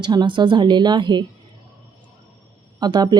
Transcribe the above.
छान असा झालेला आहे. आता आपल्या.